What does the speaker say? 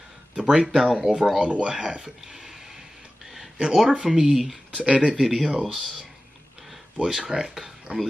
The breakdown overall of what happened. In order for me to edit videos, voice crack, I'm